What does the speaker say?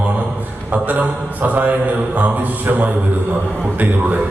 അത്തരം സഹായങ്ങൾ ആവശ്യമായി വരുന്ന കുട്ടികളുടെ.